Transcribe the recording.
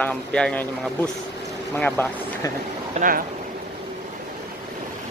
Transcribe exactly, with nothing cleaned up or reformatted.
Ang biyahe ngayon yung mga bus, mga bus. Ito na.